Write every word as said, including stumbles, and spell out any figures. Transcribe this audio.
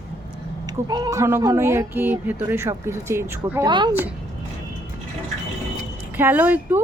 খুব ঘন ঘনই আর কি ভেতরে সব কিছু চেঞ্জ করতে হচ্ছে। খেলো একটু।